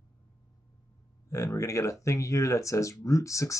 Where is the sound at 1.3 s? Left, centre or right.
Left.